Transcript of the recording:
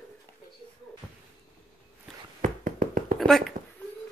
Go back.